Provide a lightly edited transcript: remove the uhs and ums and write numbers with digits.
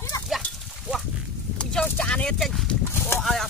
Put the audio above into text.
យ៉ាវ៉ាយកចានេះចេញអូឲ្យ។